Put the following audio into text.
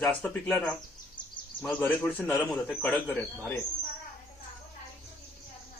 जास्त पिकला ना मग गरे थोडेसे नरम होतात, ते कडक गरे आहेत, भारी आहेत.